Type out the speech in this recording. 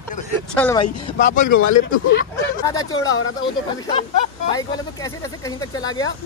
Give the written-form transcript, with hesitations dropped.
चल भाई वापस घुमा ले तू। ज्यादा चौड़ा हो रहा था वो तो फंस गया। बाइक वाले तो कैसे तैसे कहीं तक चला गया।